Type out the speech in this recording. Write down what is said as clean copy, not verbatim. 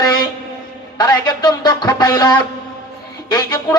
তারা এক একজন দক্ষ পাইলট। এই যে।